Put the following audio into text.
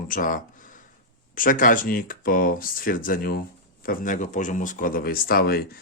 Przekaźnik po stwierdzeniu pewnego poziomu składowej stałej.